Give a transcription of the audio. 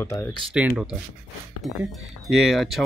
होता है, एक्सटेंड होता है। ओके, ये अच्छा।